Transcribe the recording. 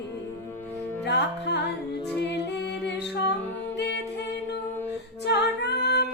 রাখাল ছেলের সঙ্গে ধেনু চড়াবো।